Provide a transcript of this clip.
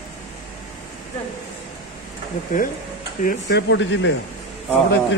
എന്നിട്ട് ഈ ടേപ്പ് ഒട്ടിച്ചില്ലേ അവിടെ?